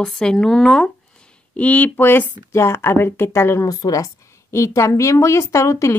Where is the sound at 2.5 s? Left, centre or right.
Left.